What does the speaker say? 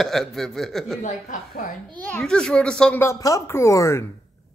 Boo-boo? You like popcorn? Yeah. You just wrote a song about popcorn.